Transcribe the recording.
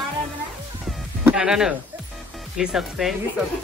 Please subscribe.